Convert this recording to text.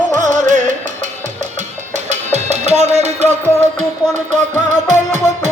তোমারে, মনের যত গোপন কথা বলবো।